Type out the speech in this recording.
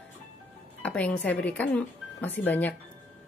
Apa yang saya berikan masih banyak.